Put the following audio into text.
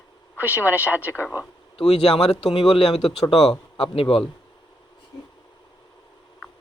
খুশি মনে সাহায্য করব। তুই যে আমার তুমি বললি, আমি তো ছোট, আপনি বল।